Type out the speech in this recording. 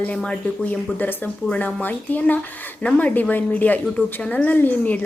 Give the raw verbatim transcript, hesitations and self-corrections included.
ಮಾಡಬೇಕು ಎಂಬುದರ ಸಂಪೂರ್ಣ ಮಾಹಿತಿಯನ್ನು ನಮ್ಮ ಡಿವೈನ್ ಮೀಡಿಯಾ ಯೂಟ್ಯೂಬ್ ಚಾನಲ್ನಲ್ಲಿ ನೀಡಲಾಗಿದೆ.